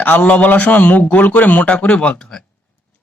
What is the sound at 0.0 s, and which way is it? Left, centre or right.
A man's voice, left.